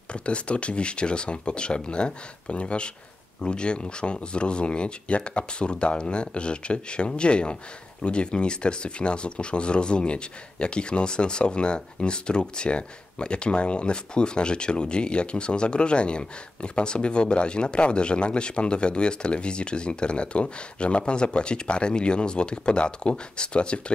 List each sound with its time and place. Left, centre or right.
0.1 s speech: left